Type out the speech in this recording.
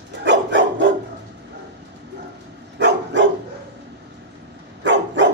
(no speech)